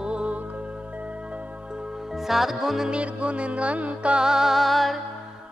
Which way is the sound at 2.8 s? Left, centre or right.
Right.